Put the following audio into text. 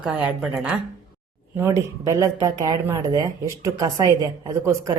Add ಮಾಡೋಣ. ನೋಡಿ, ಬೆಲ್ಲದ ಪಾಕ ಆ್ಯಡ್ ಮಾಡಿದೆ, ಎಷ್ಟು ಕಸ ಇದೆ, ಅದಕ್ಕೋಸ್ಕರ.